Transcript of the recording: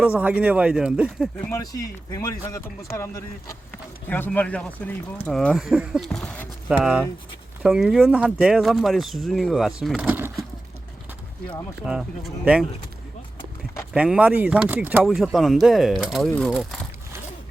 열어서 확인해 봐야 되는데. 100마리씩 100마리 이상 잡던 분 사람들이 대여섯 마리 잡았으니 이거. 자, 평균 한 대여섯 마리 수준인 것 같습니다. 이 아마추어 아, 100마리 이상씩 잡으셨다는데, 아유.